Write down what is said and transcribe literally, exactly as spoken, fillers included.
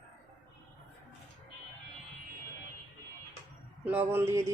লবণ দিয়ে।